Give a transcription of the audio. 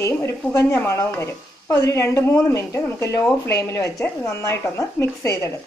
ഒരു പുകഞ്ഞ മണവും വരും. അപ്പോൾ അതൊരു 2-3 മിനിറ്റ് നമുക്ക് ലോ ഫ്ലെയിമിൽ വെച്ച് നന്നായിട്ടൊന്ന് മിക്സ് ചെയ്തെടുക്കാം.